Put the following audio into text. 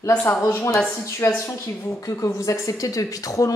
Là, ça rejoint la situation que vous acceptez depuis trop longtemps.